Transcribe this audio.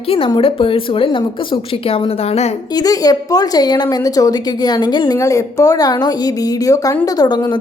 നമ്മുടെ പേഴ്സുകളിൽ നമുക്ക് സൂക്ഷിക്കാവുന്നതാണ്. ഇത് എപ്പോൾ ചെയ്യണമെന്ന് ചോദിക്കുകയാണെങ്കിൽ നിങ്ങൾ എപ്പോഴാണോ ഈ വീഡിയോ കണ്ടു തുടങ്ങുന്നത്.